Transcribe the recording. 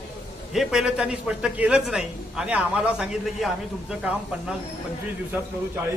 हे पहिले त्यांनी स्पष्ट केलंच नाही आणि आम्हाला सांगितलं की आम्ही तुमचं काम 50-25 दिवसात करू, 40.